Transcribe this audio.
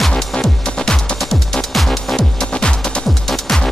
(no speech)